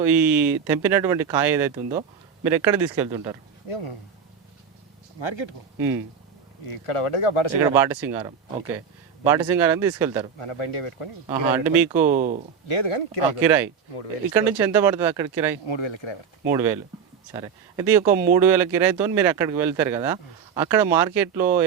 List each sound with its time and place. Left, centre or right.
0.0 s speech: centre
3.7 s speech: left
6.7 s speech: left
7.7 s speech: centre
9.2 s speech: centre
10.3 s speech: left
11.3 s speech: centre
12.1 s speech: centre
12.6 s speech: left
13.4 s speech: centre
15.6 s speech: left
16.5 s speech: centre